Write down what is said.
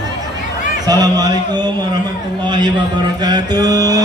Assalamualaikum warahmatullahi wabarakatuh.